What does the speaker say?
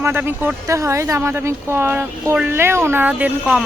দামাদামি করতে হয়, দামাদামি করলে ওনারা দেন কম।